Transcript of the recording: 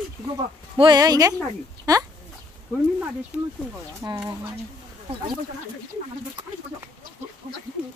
이거 봐. 뭐예요, 이게? 돌미나리. 어? 돌미나리 심으신 거야. 어.